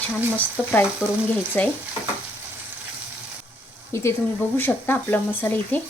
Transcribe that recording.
छान मस्त फ्राय करून घ्यायचा आहे. इथे तुम्ही बघू शकता आपला मसाला इथे.